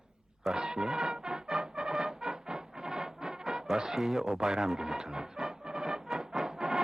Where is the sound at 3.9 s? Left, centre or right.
Centre.